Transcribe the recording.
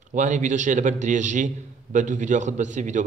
وانی ڤیدیۆش هەیە لەبەر درێژی بە دوو ڤیدیۆ خود بە سێ ڤیدیۆ.